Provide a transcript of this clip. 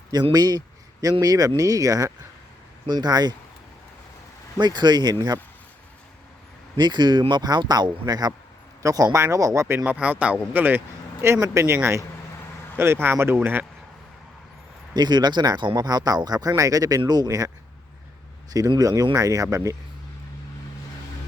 ยังมีแบบนี้อีกเหรอฮะ เมืองไทย ไม่เคยเห็นครับ นี่คือมะพร้าวเต่านะครับ เจ้าของบ้านเขาบอกว่าเป็นมะพร้าวเต่าผมก็เลย เอ๊ะมันเป็นยังไง ก็เลยพามาดูนะฮะ นี่คือลักษณะของมะพร้าวเต่าครับ ข้างในก็จะเป็นลูกนี่ฮะ สีเหลืองๆอยู่ข้างในนี่ครับแบบนี้